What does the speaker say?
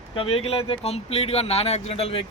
ఇక వెహికల్ అయితే కంప్లీట్గా non accidental vehicle.